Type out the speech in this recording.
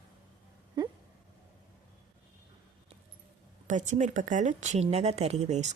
పచ్చిమిరపకాయలు చిన్నగా తరిగి.